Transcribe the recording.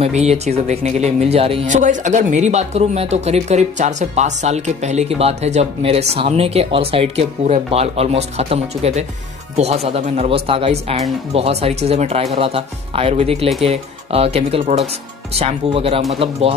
में भी ये चीज़ें देखने के लिए मिल जा रही हैं। सो गाइस अगर मेरी बात करूं मैं तो करीब करीब 4 से 5 साल के पहले की बात है जब मेरे सामने के और साइड के पूरे बाल ऑलमोस्ट खत्म हो चुके थे। बहुत ज़्यादा मैं नर्वस था गाइस एंड बहुत सारी चीज़ें मैं ट्राई कर रहा था, आयुर्वेदिक लेके, chemical products, shampoo वगैरह, मतलब बहुत।